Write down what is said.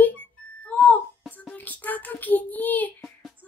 を着た時に、